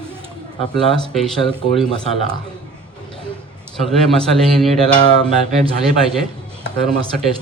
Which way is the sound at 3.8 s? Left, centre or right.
Centre.